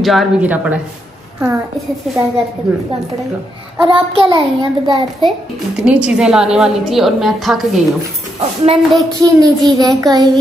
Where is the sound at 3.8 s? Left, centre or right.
Centre.